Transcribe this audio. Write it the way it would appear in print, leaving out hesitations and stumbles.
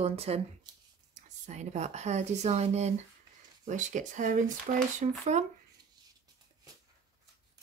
Thornton saying about her designing, where she gets her inspiration from.